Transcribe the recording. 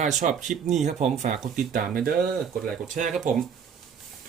ถ้าชอบคลิปนี้ครับผมฝากกดติดตามเด้อกดไลค์กดแชร์ครับผม